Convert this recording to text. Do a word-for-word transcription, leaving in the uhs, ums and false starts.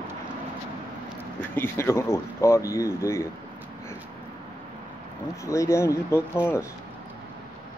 You don't know which paw to use, do you? Why don't you lay down and use both paws?